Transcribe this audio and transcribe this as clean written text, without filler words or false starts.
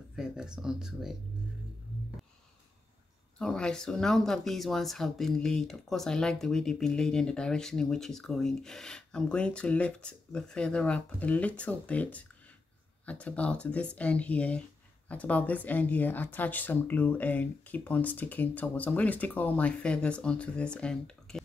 Feathers onto it. All right, so now that these ones have been laid, of course I like the way they've been laid in the direction in which it's going. I'm going to lift the feather up a little bit at about this end here, attach some glue and keep on sticking towards. I'm going to stick all my feathers onto this end, okay?